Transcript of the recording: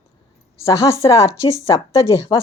సహస్రార్చి సప్తజిహ్వ.